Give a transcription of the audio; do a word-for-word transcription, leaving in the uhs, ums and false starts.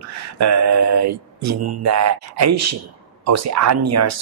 uh, in the Asian Oceania.